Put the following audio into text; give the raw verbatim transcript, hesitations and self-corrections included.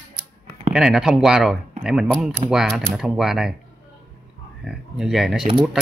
Cái này nó thông qua rồi, nãy mình bấm thông qua thì nó thông qua đây. À, như vậy nó sẽ mute.